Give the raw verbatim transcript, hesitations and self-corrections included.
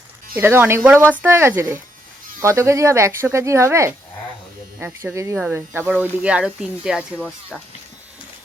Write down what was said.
এটা তো অনেক বড় বস্তা হয়ে গেছে রে। কত কেজি হবে? একশো কেজি হবে? একশো কেজি হবে। তারপর ওইদিকে আরো তিনটে আছে বস্তা।